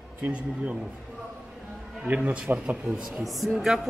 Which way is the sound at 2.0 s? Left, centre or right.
Right.